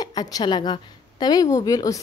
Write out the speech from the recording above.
अच्छा लगा। तभी वूबियल उस।